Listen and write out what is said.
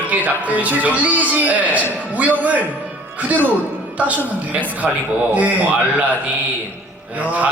10개의 작품이시죠? 네, 저희 빌리지 네. 지금 모형을 그대로 따셨는데요. 네. 엑스칼리버, 뭐 알라딘, 네, 야. 다.